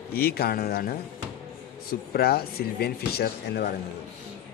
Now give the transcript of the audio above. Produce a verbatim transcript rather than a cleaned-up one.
ഈ കാണുന്നതാണ് സുപ്രാ സിൽവിയൻ ഫിഷർ എന്ന് പറയുന്നത്.